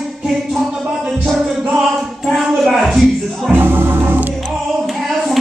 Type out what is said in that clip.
Can't talk about the church of God founded by Jesus Christ. They all have some.